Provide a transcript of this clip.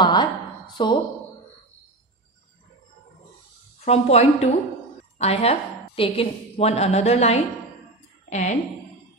Bar. So from point 2 I have taken one another line and